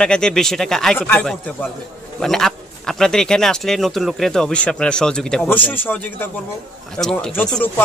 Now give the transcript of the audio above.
টাকা দিয়ে বেশি টাকা আয় করতে পারবে। মানে আপনাদের এখানে আসলে নতুন লোকরা তো অবশ্যই আপনারা সহযোগিতা করবেন। অবশ্যই সহযোগিতা করব এবং যতটুকু।